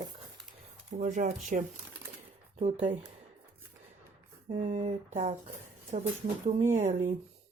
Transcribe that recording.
Jak uważacie tutaj? Tak, co byśmy tu mieli?